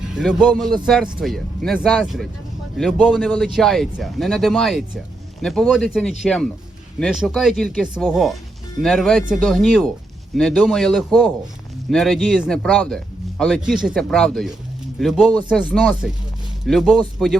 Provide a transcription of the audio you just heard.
Любов милосердствує, не заздрить, любов не величається, не надимається, не поводиться нічемно, не шукає тільки свого, не рветься до гніву, не думає лихого, не радіє з неправди, але тішиться правдою. Любов усе зносить, любов сподівається.